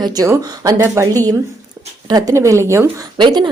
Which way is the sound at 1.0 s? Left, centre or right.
Right.